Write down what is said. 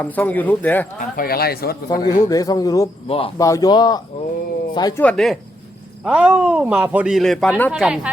ช่อง YouTube เด้ ทางค่อยก็ไล่สด ช่อง YouTube เด้ช่อง YouTube บ่ บ่าวย้อ โอ้ สายจวดเด้เอ้ามาพอดีเลยปานนัดกัน